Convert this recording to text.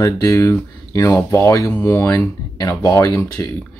To do, you know, a volume 1 and a volume 2.